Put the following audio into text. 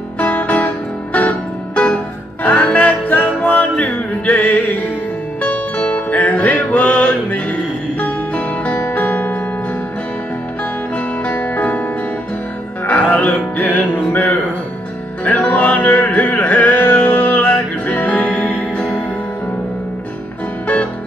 I met someone new today, and it was me. I looked in the mirror and wondered who the hell I could be.